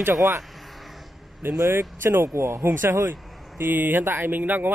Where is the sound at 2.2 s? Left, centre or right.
Right.